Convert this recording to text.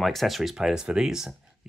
My accessories playlist for these.